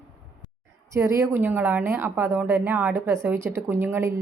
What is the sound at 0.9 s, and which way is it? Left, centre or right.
Speech, right.